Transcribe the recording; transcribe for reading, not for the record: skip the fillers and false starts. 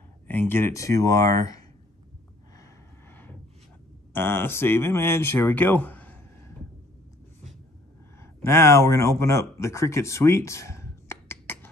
And get it to our save image. Here we go. Now we're gonna open up the Cricut Suite.